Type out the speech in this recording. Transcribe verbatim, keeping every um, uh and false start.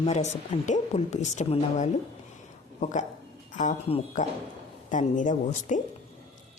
నిమ్మరసం అంటే పులుపు ఇష్టం ఉన్న వాళ్ళు ఒక హాఫ్ ముక్క దాని మీద పోస్తే.